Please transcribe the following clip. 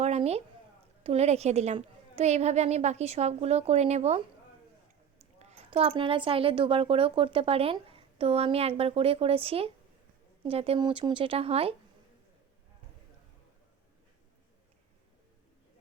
আমি তুলে রেখে দিলাম। তো এইভাবে আমি বাকি সবগুলো করে নেব। তো আপনারা চাইলে দুবার করেও করতে পারেন, তো আমি একবার করে করেছি যাতে মুচমুচেটা হয়।